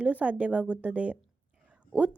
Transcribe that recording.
ಸಾಧ್ಯವಾಗುತ್ತದೆ.